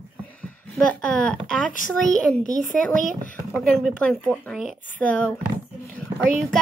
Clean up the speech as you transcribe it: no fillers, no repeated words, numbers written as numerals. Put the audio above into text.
But actually and decently, we're going to be playing Fortnite. So, are you guys?